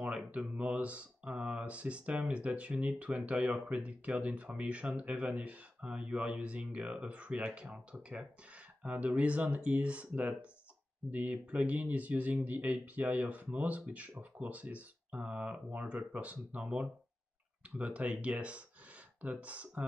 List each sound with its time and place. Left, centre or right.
0.0 s speech: right
3.3 s speech: centre
8.8 s speech: right